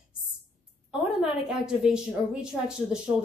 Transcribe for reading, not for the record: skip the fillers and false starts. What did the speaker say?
Automatic activation or retraction of the shoulder.